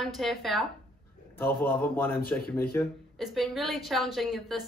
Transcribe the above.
I'm Te Whau. Talofa lava, my name's Jackie Mika. It's been really challenging this